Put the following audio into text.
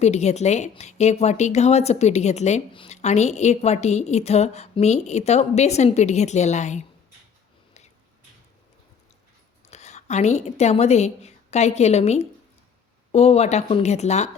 पीठ घेतलं आहे, एक वाटी गव्हाचं पीठ घेतलं आहे आणि एक वाटी इथं मी बेसन पीठ घेतलेलं आहे. आणि त्यामध्ये काय केलं मी, ओवा टाकून घेतला.